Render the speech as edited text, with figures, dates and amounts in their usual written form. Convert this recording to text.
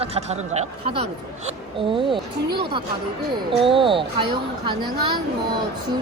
다 다른가요? 다 다르죠. 오. 종류도 다 다르고 오. 가용 가능한 뭐.